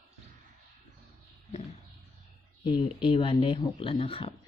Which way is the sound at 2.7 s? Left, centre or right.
Left.